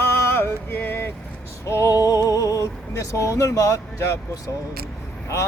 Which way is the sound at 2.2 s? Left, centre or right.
Left.